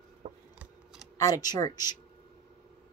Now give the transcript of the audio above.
At a church.